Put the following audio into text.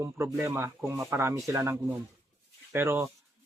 Problema kung maparami sila ng inom. Pero